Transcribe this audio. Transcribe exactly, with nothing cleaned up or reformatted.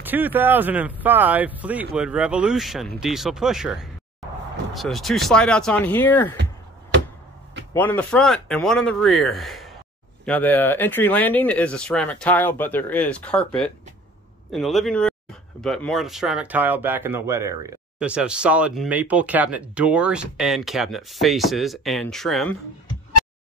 two thousand five Fleetwood Revolution diesel pusher. So there's two slide outs on here, one in the front and one in the rear. Now the entry landing is a ceramic tile, but there is carpet in the living room, but more ceramic tile back in the wet area. Does have solid maple cabinet doors and cabinet faces and trim.